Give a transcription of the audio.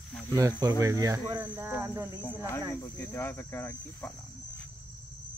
No es por huevear. Porque te vas a sacar aquí para la.